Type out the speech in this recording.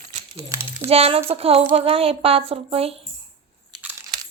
जानूचं खाऊ बघा, हे 5 रुपये.